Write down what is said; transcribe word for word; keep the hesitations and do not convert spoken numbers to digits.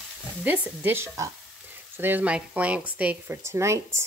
this dish up. So there's my flank steak for tonight.